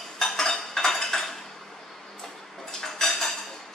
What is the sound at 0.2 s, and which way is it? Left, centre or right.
Cutlery, centre.